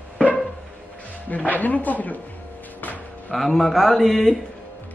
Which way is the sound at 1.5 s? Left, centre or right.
Left.